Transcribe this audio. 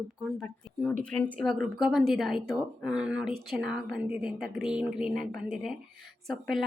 ರುಬ್ಕೊಂಡು ಬರ್ತೀನಿ. ನೋಡಿ ಫ್ರೆಂಡ್ಸ್, ಇವಾಗ ರುಬ್ಕೊ ಬಂದಿದ್ದಾಯಿತು. ನೋಡಿ, ಚೆನ್ನಾಗಿ ಬಂದಿದೆ ಅಂತ, ಗ್ರೀನ್ ಗ್ರೀನಾಗಿ ಬಂದಿದೆ ಸೊಪ್ಪೆಲ್ಲ.